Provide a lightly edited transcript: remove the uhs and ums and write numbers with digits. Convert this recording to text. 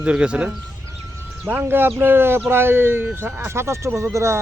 দূর গেছে না? ভাঙ্গে আপনার প্রায় 27 বছর ধরে।